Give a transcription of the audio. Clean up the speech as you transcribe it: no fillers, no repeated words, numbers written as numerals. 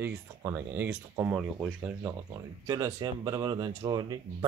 Egiz tuqqan ekan. Egiz tuqqan molga qo'yishgan shunaqa. Uchalasi ham bir-biridan chiroyli.